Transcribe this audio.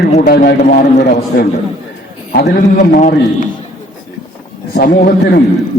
കൂട്ടായ്മയായിട്ട് മാറുന്ന ഒരവസ്ഥയുണ്ട്. അതിൽ നിന്ന് മാറി സമൂഹത്തിനും.